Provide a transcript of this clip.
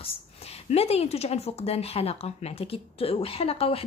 ماذا ينتج عن فقدان حلقة؟ معناتها كي حلقة واحدة.